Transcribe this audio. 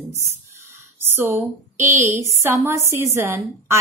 So A, summer season.